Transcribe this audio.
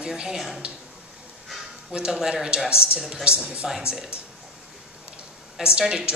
Your hand with a letter addressed to the person who finds it. I started